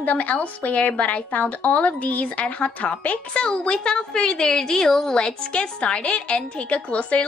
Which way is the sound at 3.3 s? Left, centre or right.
Left.